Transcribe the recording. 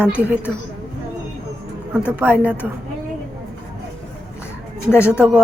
শান্তি পেত, তো পাই না তো। দেশে তো।